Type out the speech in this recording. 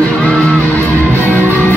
(no speech)